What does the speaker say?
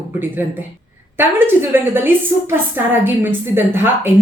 ಹೋಗ್ಬಿಟ್ಟಿದ್ರಂತೆ. ತಮಿಳು ಚಿತ್ರರಂಗದಲ್ಲಿ super star ಆಗಿ ಮಿಂಚ್ತಿದ್ದಂತಹ.